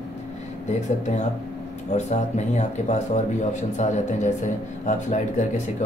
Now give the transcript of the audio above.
देख सकते हैं आप। और साथ में ही आपके पास और भी ऑप्शंस आ जाते हैं, जैसे आप स्लाइड करके।